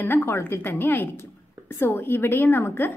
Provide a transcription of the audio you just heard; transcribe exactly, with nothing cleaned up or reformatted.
എന്ന കോളത്തിൽ തന്നെ ആയിരിക്കും. സോ ഇവിടെയും നമുക്ക്.